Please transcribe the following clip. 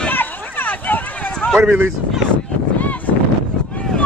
Way to be, Lisa.